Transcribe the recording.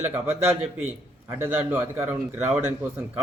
అబద్ధాలు చెప్పి అడ్డదారులు అధికారం రావడం కోసం.